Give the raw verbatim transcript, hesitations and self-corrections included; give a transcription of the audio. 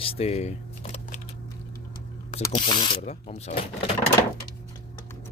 Este es el componente, ¿verdad? Vamos a ver.